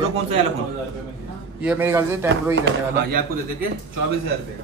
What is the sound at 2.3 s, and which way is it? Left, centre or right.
Speech, right.